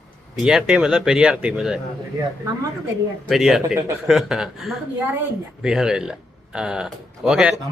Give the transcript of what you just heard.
PR team അല്ല, Periyar team അല്ലേ? നമുക്ക് പെരിയാർ. പെരിയാർ ടീം. നമുക്ക് ബിആറേ ഇല്ല. PR ഇല്ല. ആ, ഓക്കെ.